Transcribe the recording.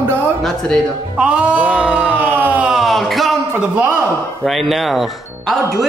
Dog. Not today though. Oh, come for the vlog. Right now. I'll do it.